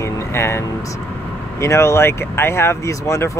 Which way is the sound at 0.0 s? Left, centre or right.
Left.